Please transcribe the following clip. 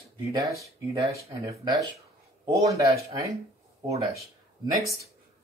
D dash, E dash and F dash, O1 dash and O dash. Next,